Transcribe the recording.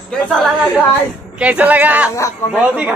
कैसा लगा गाइस? कैसा लगा? बहुत ही।